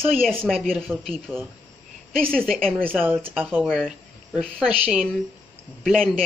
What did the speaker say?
So yes, my beautiful people, this is the end result of our refreshing blended.